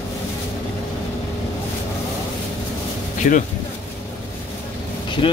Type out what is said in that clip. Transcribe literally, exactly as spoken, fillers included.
기름. 기름.